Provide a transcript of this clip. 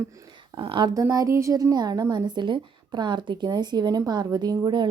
അർദ്ധനാരീശ്വരനെയാണ് മനസ്സിൽ പ്രാർത്ഥിക്കുന്നത്. ശിവനും പാർവതിയും കൂടെ.